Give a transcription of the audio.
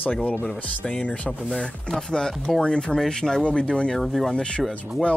It's like a little bit of a stain or something there. Enough of that boring information. I will be doing a review on this shoe as well.